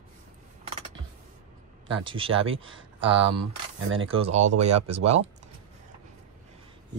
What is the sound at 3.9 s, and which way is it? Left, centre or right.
Speech, centre.